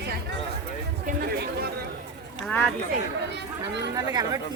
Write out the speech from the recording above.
అలా తీసేయి, అందరిని కనబడి.